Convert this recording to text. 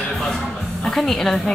I couldn't eat another thing.